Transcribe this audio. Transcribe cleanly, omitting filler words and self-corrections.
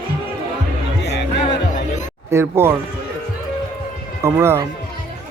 এরপর আমরা।